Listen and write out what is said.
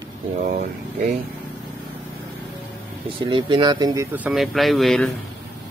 Yun, okay. Isilipin natin dito sa may flywheel.